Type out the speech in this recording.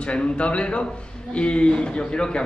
En un tablero y yo quiero que